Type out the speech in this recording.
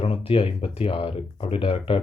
256. அப்படி டைரெக்டாக.